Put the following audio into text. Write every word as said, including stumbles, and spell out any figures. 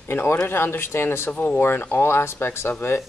In order to understand the Civil War and all aspects of it,